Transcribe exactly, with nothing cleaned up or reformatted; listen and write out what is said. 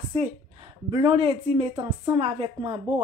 Blondedy met ansanm avèk manbo.